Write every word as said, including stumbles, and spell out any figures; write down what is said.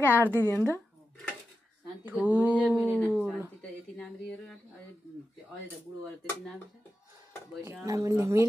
आँट दिदी त। ठुलो। नमिल्ने।